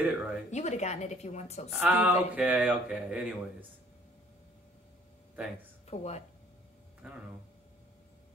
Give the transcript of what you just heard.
It right. You would have gotten it if you weren't so stupid. Okay. Anyways. Thanks. For what? I don't know.